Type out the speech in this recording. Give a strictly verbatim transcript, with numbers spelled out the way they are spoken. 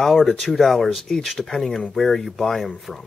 dollar to two dollars each, depending on where you buy them from.